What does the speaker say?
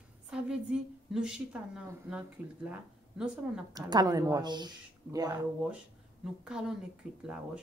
Sa vle di, nou chita nan kilt la, non sèlman n ap kalonnen lwa yo wòch, nou kalonnen kilt la wòch.